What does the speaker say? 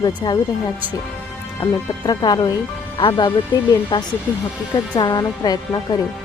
બજાવી રહ્યા છે. અમે પત્રકારોએ આ બાબતે બેન પાસેથી હકીકત જાણવાનો પ્રયત્ન કર્યો.